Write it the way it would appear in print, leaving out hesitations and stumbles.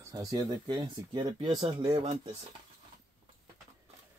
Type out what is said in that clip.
Así es de que si quiere piezas, levántese.